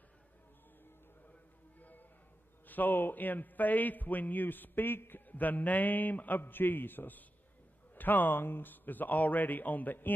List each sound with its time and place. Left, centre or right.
1.8 s music: left
2.6 s a man's voice: left
5.3 s a man's voice: left